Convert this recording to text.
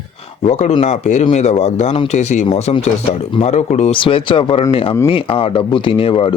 ఒకడు నా పేరు మీద వాగ్దానం చేసి మోసం చేస్తాడు. మరొకడు స్వేచ్ఛాపరుణ్ణి అమ్మి ఆ డబ్బు తినేవాడు.